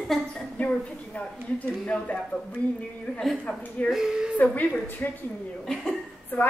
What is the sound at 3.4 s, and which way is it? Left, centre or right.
Speech, centre.